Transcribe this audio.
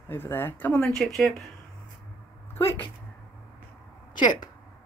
Over there. Come on then, Chip Chip. Quick. Chip.